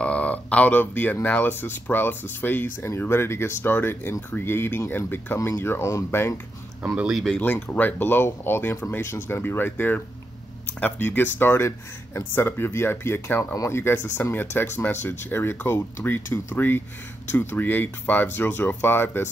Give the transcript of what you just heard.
out of the analysis paralysis phase and you're ready to get started in creating and becoming your own bank, I'm going to leave a link right below. All the information is going to be right there. After you get started and set up your VIP account, I want you guys to send me a text message, area code 323-238-5005. That's